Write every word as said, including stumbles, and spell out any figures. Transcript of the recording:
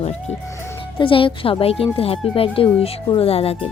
আর কি। তো যাই হোক, সবাই কিন্তু happy birthday wish করো দাদাকে।